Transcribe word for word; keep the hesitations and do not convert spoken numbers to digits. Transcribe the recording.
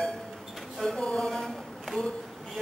Sulfobromin.